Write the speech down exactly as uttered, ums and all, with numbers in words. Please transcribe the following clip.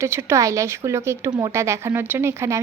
ছোট্ট আইল্যাশগুলোকে একটু মোটা দেখানোর জন্য এখানে আমি।